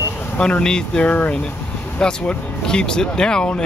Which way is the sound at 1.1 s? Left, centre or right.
Left.